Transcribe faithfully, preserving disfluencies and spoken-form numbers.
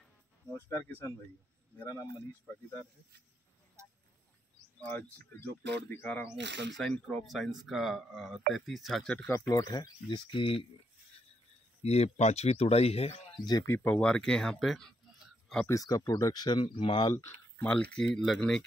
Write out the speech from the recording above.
नमस्कार किसान भाइयों, मेरा नाम मनीष पाटीदार है। आज जो प्लॉट दिखा रहा हूँ sunshine crop science का तैंतीस छाछठ का प्लॉट है, जिसकी ये पांचवी तुड़ाई है जेपी पवार के यहाँ पे। आप इसका प्रोडक्शन, माल माल की लगने।